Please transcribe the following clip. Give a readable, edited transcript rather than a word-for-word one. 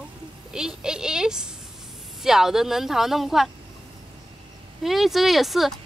哎哎哎，小的能逃那么快？哎，这个也是。